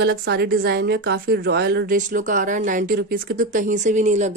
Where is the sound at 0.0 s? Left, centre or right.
Right.